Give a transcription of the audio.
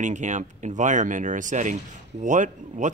Camp environment or a setting, what's